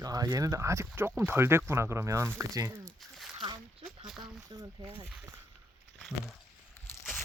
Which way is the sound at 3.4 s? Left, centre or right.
Right.